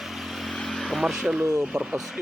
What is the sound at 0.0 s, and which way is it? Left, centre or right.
Vehicle, centre.